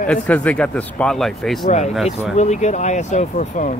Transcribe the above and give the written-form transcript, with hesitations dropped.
It's because they got the spotlight facing them. That's why. It's really good ISO for a phone.